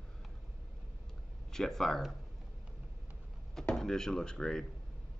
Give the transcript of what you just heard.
Jetfire. Condition looks great.